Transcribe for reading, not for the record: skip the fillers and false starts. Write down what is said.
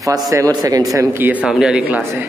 First sem और second same की ये सामने वाली क्लास है।